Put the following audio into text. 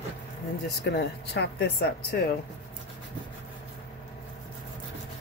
I'm just gonna chop this up too.